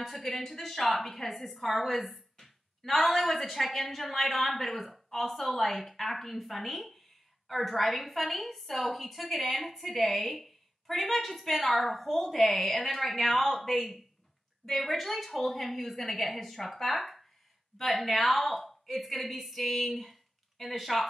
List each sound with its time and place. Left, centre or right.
0.0 s a woman's voice: centre